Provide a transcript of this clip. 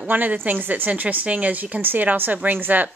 One of the things that's interesting is you can see it also brings up